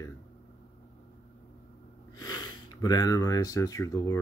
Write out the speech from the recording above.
But Ananias answered the Lord,